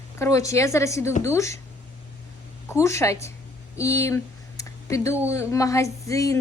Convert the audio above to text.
Коротше, я зараз іду в душ, кушать і піду в магазин.